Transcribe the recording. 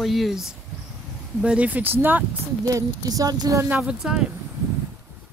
Use. But if it's not, then it's until another time.